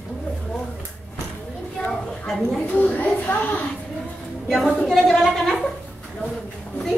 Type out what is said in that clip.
La niña. Mi amor, ¿tú quieres llevar la canasta? Sí.